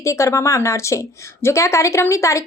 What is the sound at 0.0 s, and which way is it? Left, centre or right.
A woman's voice, left.